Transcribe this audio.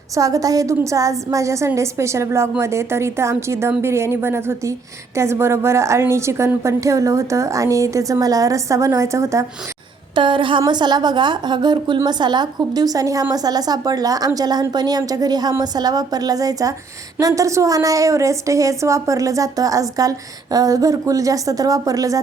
स्वागत आहे तुमचं आज माझ्या संडे स्पेशल ब्लॉगमध्ये. तर इथं आमची दम बिर्याणी बनत होती, त्याचबरोबर अळणी चिकन पण ठेवलं होतं आणि त्याचं मला रस्सा बनवायचा होता. तर हा मसाला बघा, हा घरकुल मसाला, खूप दिवसांनी हा मसाला सापडला. आमच्या लहानपणी आमच्या घरी हा मसाला वापरला जायचा. नंतर सुहाना, एव्हरेस्ट हेच वापरलं जातं आजकाल. घरकुल जास्त तर वापरलं जातं.